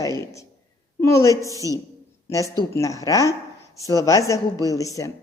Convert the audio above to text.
Молодці! Наступна гра «Слова загубилися».